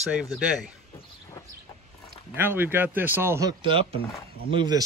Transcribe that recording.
Save the day. Now that we've got this all hooked up, and I'll move this